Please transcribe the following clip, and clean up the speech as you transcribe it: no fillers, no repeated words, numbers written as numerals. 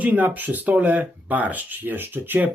Rodzina przy stole, barszcz jeszcze ciepły.